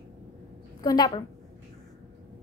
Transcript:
Go in that room.